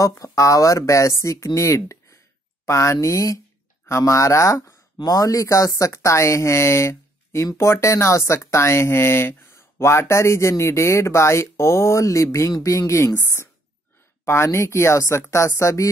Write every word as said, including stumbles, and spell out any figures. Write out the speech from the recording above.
Of our basic need. पानी हमारा मौलिक आवश्यकताएं हैं, इम्पोर्टेंट आवश्यकताएं हैं। Water is needed by all living beings. पानी की आवश्यकता सभी।